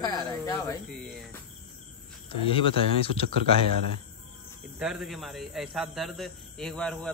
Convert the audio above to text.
आ रहा है क्या भाई? तो यही बताएगा ना इसको चक्कर काहे आ रहा है। दर्द के मारे, ऐसा दर्द एक बार हुआ।